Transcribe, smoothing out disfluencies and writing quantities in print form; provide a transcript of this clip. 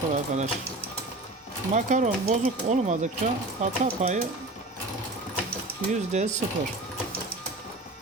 Arkadaşlar. Makaron bozuk olmadıkça hata payı %0.